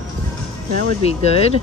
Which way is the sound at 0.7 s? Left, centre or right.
Right.